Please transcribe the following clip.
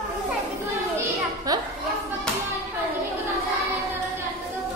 Hah?